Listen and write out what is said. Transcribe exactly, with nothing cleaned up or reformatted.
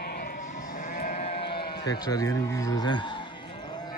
Tekrar yeni bir videoda.